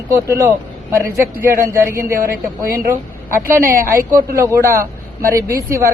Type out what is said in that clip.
కోర్టులో మరి రిజెక్ట్ చేయడం జరిగింది ఎవరైతే పోయినరో. అట్లనే హైకోర్టులో కూడా మరి బీసీ.